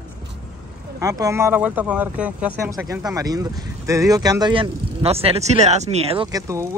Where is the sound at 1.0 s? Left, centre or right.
Centre.